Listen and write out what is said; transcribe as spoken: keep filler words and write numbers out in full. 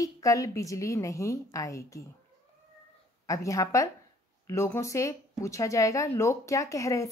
कल बिजली नहीं आएगी। अब यहाँ पर लोगों से पूछा जाएगा, लोग क्या कह रहे।